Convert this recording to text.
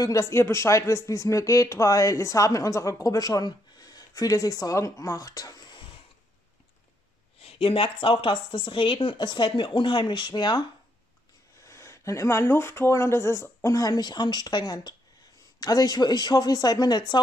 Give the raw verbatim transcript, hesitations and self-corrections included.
Dass ihr Bescheid wisst, wie es mir geht, weil es haben in unserer Gruppe schon viele sich Sorgen gemacht. Ihr merkt auch, dass das Reden, es fällt mir unheimlich schwer. Dann immer Luft holen und es ist unheimlich anstrengend. Also ich, ich hoffe, ihr seid mir nicht sauer.